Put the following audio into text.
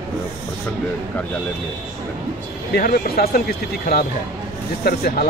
प्रखंड कार्यालय में। बिहार में प्रशासन की स्थिति खराब है, जिस तरह से हालात।